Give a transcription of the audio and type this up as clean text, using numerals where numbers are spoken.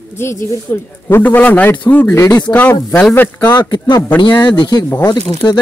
जी जी बिल्कुल। हुड वाला night suit ladies का, वेलवेट का, कितना बढ़िया है। देखिए बहुत ही खूबसूरत है।